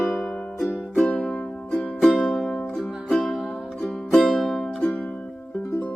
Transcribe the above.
고마워.